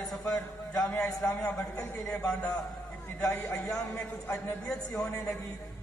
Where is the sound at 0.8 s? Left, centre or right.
Centre; by 4.6 s left.